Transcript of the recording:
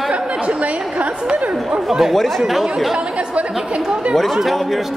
From the Chilean consulate or what? But what is your role here? Are you telling us whether we can go there? What is your role here?